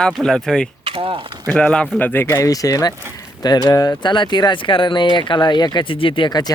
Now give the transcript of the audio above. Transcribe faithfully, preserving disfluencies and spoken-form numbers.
आपलाच होय, कुणाला आपलाच आहे, काय विषय नाही. तर अं, चला, ती राजकारण आहे, एकाला एकाची जीत एकाची.